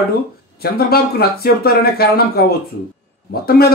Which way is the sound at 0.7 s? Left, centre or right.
Left.